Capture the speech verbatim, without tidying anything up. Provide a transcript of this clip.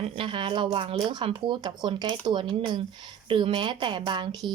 นะคะ ระวังเรื่องคำพูดกับคนใกล้ตัวนิดนึง หรือแม้แต่บางที